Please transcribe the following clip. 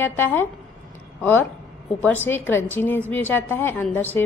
जाता है और ऊपर से क्रंचीनेस भी हो जाता है, अंदर से।